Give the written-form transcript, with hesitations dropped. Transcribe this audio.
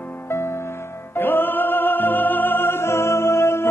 God, how I